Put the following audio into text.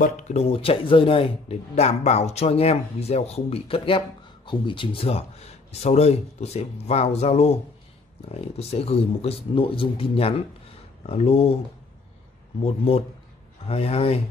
Bật cái đồng hồ chạy dây này để đảm bảo cho anh em video không bị cắt ghép, không bị chỉnh sửa. Sau đây tôi sẽ vào Zalo. Đấy, tôi sẽ gửi một cái nội dung tin nhắn alo 1122.